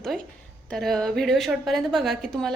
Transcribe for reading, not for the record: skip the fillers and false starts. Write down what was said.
तर व्हिडिओ शॉर्टपर्यंत बघा की तुम्हाला.